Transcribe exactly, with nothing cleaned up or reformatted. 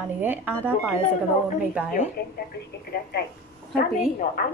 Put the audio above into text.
နေတဲ့ other ပါတဲ့စကားလုံးကိုနှိပ်ပါတယ် 選択してください。 ဟုတ်ပြီ။